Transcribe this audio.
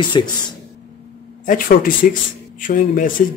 H46 showing message.